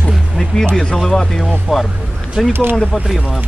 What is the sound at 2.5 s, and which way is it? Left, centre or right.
Speech, right.